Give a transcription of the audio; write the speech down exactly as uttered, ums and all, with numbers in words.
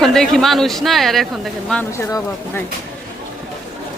এখন দেখি মানুষ নাই, আর এখন দেখেন মানুষের অভাব নাই।